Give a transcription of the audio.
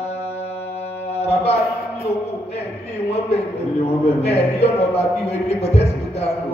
Bàbá yìí ní owó ẹ̀ ilé wọn bẹ̀ Ilé wọn bẹ̀. Ẹ̀ ní ọ̀nà ọba bí wọn ilé pẹ̀tẹ́sì tó dáa.